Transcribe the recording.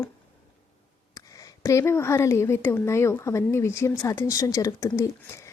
ప్రేమ వ్యవహారాలు ఏవైతే ఉన్నాయో అవన్నీ విజయం సాధించడం జరుగుతుంది.